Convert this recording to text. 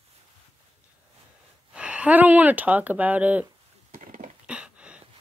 I don't want to talk about it.